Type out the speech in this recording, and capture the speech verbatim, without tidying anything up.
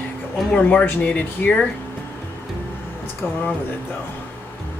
Got one more marginated here. What's going on with it though?